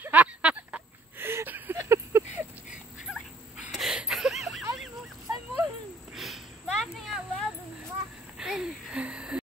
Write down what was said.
I'm more laughing out loud than laughing.